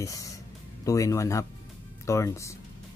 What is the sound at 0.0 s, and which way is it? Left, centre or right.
Speech, centre.